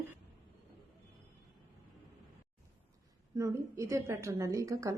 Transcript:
ನೋಡಿ, ಇದೇ ಪ್ಯಾಟ್ರನ್ನಲ್ಲಿ ಈಗ ಕಲರ್.